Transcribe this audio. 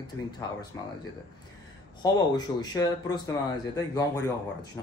Twin Towers Malayziyada. Havo o'sha, просто Malayziyada yomg'ir yog'ib yuboradi. Shunaqa.